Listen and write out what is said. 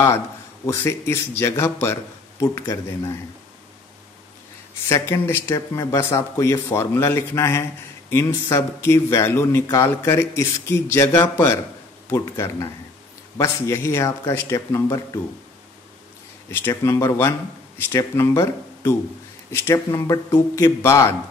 बाद उसे इस जगह पर पुट कर देना है। सेकेंड स्टेप में बस आपको ये फॉर्मूला लिखना है, इन सब की वैल्यू निकालकर इसकी जगह पर पुट करना है। बस यही है आपका step number 2। Step number 1, step number 2। Step number 2 के बाद।